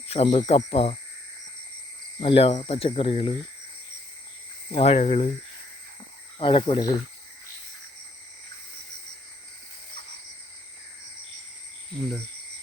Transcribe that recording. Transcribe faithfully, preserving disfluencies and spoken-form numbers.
സംഭവം കപ്പ, നല്ല പച്ചക്കറികൾ, വാഴകൾ, വാഴക്കുലകൾ ഉണ്ട്.